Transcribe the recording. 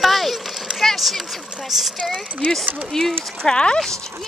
Bike. Crashed into Buster. You crashed?